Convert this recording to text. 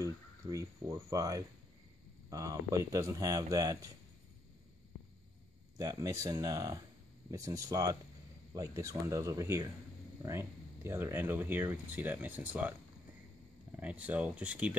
2, 3, 4, 5, but it doesn't have that missing slot like this one does over here, right? The other end over here, we can see that missing slot. All right, so just keep